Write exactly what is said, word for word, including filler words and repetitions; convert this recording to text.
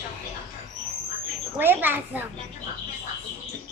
Quế ba rồng.